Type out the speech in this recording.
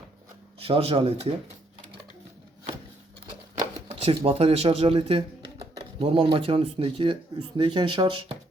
Şarj aleti. Çift batarya şarj aleti. Normal makinenin üstündeyken şarj.